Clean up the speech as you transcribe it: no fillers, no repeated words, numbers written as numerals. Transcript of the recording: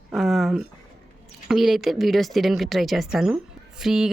వీలైతే వీడియోస్ తీయడానికి ట్రై చేస్తాను. ఫ్రీగా.